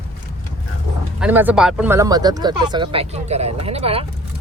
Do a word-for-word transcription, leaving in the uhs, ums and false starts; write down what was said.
आणि माझं बाळ पण मला मदत करतं सगळं पॅकिंग करायला, है ना बाळा?